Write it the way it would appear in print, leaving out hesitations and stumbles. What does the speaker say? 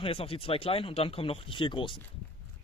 Jetzt noch die zwei kleinen und dann kommen noch die vier großen.